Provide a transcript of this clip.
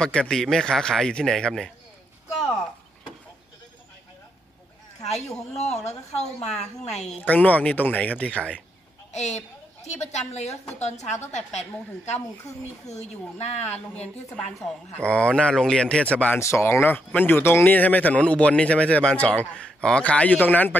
ปกติแม่ค้าขายอยู่ที่ไหนครับเนี่ย ก็ ขายอยู่ข้างนอกแล้วก็เข้ามาข้างใน ข้างนอกนี่ตรงไหนครับที่ขาย ที่ประจำเลยก็คือตอนเช้าตั้งแต่8โมงถึง9โมงครึ่งนี่คืออยู่หน้าโรงเรียนเทศบาล2ค่ะ อ๋อหน้าโรงเรียนเทศบาล2เนาะมันอยู่ตรงนี้ใช่ไหมถนนอุบลนี่ใช่ไหมเทศบาล2อ๋อขายอยู่ตรงนั้น